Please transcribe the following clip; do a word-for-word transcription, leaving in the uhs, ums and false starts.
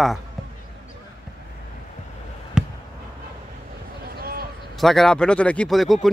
Saca la pelota el equipo de Cucunubá.